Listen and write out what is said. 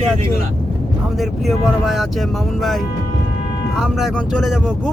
আছে আমাদের প্রিয় বড় ভাই আছে মামুন ভাই। আমরা এখন চলে যাব।